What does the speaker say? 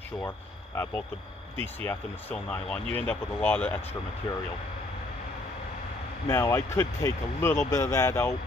Sure, both the DCF and the Silnylon, you end up with a lot of extra material. Now, I could take a little bit of that out.